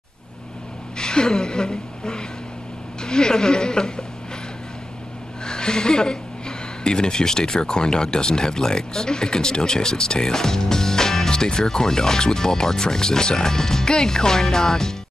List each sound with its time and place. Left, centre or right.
0.9 s a woman's voice: centre
5.4 s speech: centre